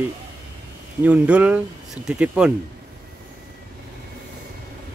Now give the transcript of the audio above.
Nyundul sedikit pun.